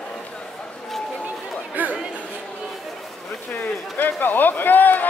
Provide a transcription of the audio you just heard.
그렇지. 뺄까? 오케이.